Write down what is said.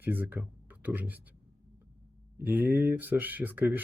Фізика, потужність. І все ж яскравіше.